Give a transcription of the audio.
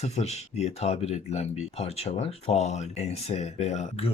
0 diye tabir edilen bir parça var. Faal, ense veya